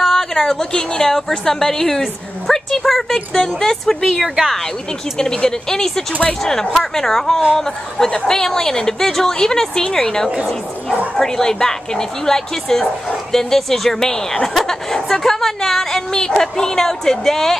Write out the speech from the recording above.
Dog and are looking, you know, for somebody who's pretty perfect, then this would be your guy. We think he's going to be good in any situation, an apartment or a home, with a family, an individual, even a senior, you know, because he's pretty laid back. And if you like kisses, then this is your man. So come on down and meet Pepino today.